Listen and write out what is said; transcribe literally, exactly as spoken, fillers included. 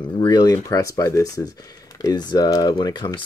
Really impressed by this is, is uh, when it comes